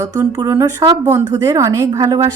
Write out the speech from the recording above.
নতুন পুরনো সব বন্ধুদের অনেক ভালোবাসা।